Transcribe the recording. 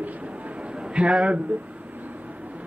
Have.